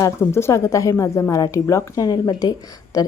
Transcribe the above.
तुमचं स्वागत आहे माझं मराठी ब्लॉग चॅनलमध्ये. तर